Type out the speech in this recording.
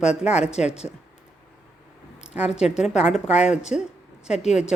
பதத்தில் அரைச்சி எடுத்தோன்னே இப்போ அடுப்பு காய வச்சு சட்டி வச்ச.